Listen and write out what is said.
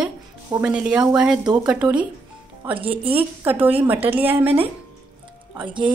वो मैंने लिया हुआ है 2 कटोरी, और ये 1 कटोरी मटर लिया है मैंने, और ये।